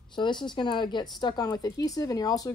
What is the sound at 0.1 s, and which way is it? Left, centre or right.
Speech, centre.